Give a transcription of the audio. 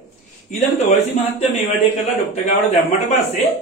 ඊළඟට OIC මහත්තයා මේ වැඩේ කරලා ඩොක්ටර් ගාවට දැම්මට පස්සේ.